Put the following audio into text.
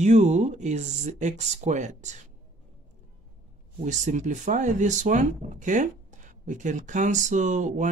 U is x squared. We simplify this one, okay? We can cancel 1.